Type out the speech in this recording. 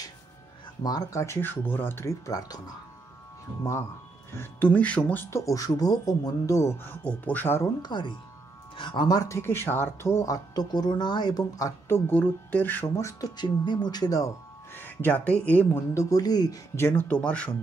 মার কাছে শুভরাত্রির প্রার্থনা। মা, তুমি সমস্ত অশুভ ও মন্দ অপসারণকারী। আমার থেকে স্বার্থ, আত্মকরুণা এবং আত্মগুরুত্বের সমস্ত চিহ্নে মুছে দাও, যাতে এ মন্দগুলি যেন তোমার।